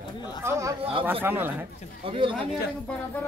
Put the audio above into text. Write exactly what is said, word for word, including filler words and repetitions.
अब आसान वाला है। अभी।